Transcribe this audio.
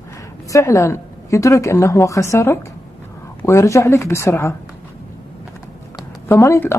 فعلا يدرك أنه هو خسرك ويرجع لك بسرعة. ثمانية.